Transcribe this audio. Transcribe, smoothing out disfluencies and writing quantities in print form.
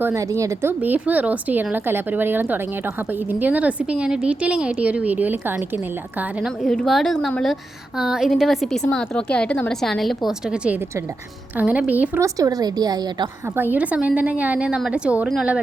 ഒന്ന് അരിഞ്ഞെടുത്തു. Beef roast ചെയ്യാനുള്ള കലാപരിപാടികളും തുടങ്ങി കേട്ടോ. അപ്പോൾ ഇതിന്റെ ഒന്ന് റെസിപ്പി ഞാൻ ഡീറ്റെയിലിംഗ് ആയിട്ട് ഈ ഒരു വീഡിയോയിൽ കാണിക്കുന്നില്ല. കാരണം ഒരുപാട് നമ്മൾ ഇതിന്റെ റെസിപ്പീസ് മാത്രമൊക്കെ ആയിട്ട് നമ്മുടെ ചാനലിൽ പോസ്റ്റൊക്കെ ചെയ്തിട്ടുണ്ട്. അങ്ങനെ ബീഫ് റോസ്റ്റ് ഇവിടെ റെഡിയായി കേട്ടോ. അപ്പോൾ ഈ ഒരു സമയം തന്നെ ഞാൻ നമ്മുടെ ചോറിനുള്ള